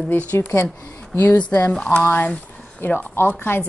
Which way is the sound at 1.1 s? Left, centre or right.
Left.